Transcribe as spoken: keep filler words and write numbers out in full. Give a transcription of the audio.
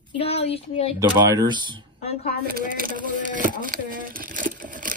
You know how it used to be like dividers. Uncommon, rare, double rare, ultra rare.